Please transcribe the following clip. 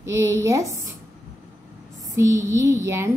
ASCENDENT.